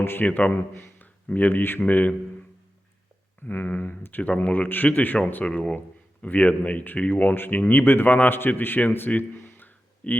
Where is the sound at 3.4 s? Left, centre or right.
Left.